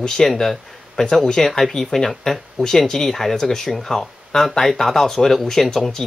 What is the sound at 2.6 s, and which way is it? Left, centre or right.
Speech, centre.